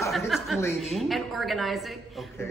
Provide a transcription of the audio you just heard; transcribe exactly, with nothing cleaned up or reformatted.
It's cleaning. And organizing. Okay.